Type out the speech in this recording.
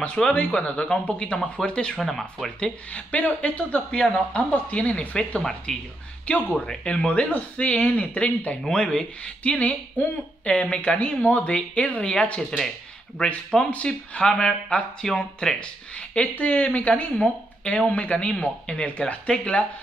Más suave y cuando toca un poquito más fuerte suena más fuerte. Pero estos dos pianos ambos tienen efecto martillo. ¿Qué ocurre? El modelo CN39 tiene un mecanismo de RH3, Responsive Hammer Action 3. Este mecanismo es un mecanismo en el que las teclas